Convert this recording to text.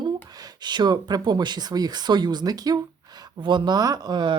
Що при помощі своїх союзників вона.